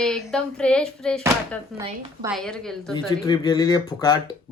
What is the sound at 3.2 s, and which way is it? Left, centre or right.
Speech, centre.